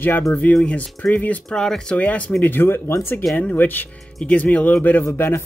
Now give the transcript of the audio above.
Job reviewing his previous product, so he asked me to do it once again, which he gives me a little bit of a benefit.